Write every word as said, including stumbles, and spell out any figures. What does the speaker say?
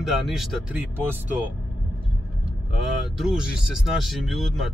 Da ništa, tri posto. A, družiš se s našim ljudima.